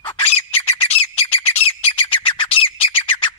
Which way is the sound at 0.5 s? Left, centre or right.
Centre.